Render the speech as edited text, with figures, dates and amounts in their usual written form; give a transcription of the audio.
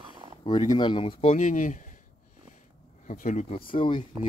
В оригинальном исполнении. Абсолютно целый, не